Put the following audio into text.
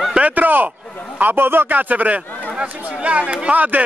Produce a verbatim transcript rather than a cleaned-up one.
Πέτρο, από εδώ κάτσε βρε. Άντε.